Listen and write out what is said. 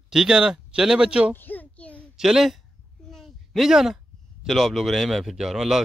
ठीक है ना? चलें बच्चों, चलें? नहीं जाना? चलो आप लोग रहे, मैं फिर जा रहा हूँ। अल्लाह।